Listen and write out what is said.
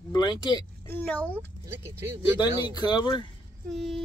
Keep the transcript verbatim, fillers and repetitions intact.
Blanket? No. Look at you. Do they need cover?